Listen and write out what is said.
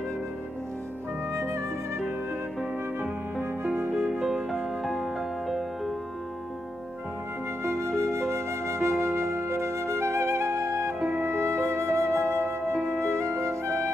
(no speech)